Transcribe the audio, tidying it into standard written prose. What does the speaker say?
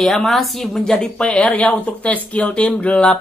Ya, masih menjadi PR ya untuk tes skill team.